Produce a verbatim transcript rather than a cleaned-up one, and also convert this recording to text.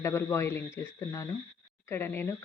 Double boiling చేస్తున్నాను. ఇక్కడ నేను.